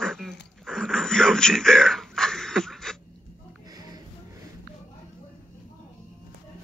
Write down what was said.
Yogi Bear.